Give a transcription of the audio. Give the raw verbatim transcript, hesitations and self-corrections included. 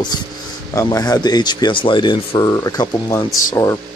Um, I had the H P S light in for a couple months, or